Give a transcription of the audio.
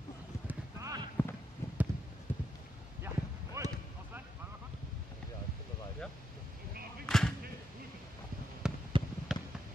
Ja, ich bin bereit. Ja?